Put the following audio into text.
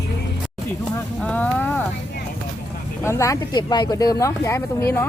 4 ทุ่ม 5 ทุ่ม อ๋อ มันร้านจะเก็บไวกว่าเดิมเนาะย้ายมาตรงนี้เนาะ